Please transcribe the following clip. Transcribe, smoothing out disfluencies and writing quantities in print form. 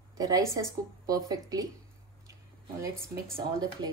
The rice has cooked perfectly. Now let's mix all the flavors.